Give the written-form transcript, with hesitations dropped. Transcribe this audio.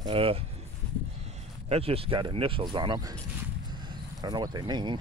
That's just got initials on them. I don't know what they mean.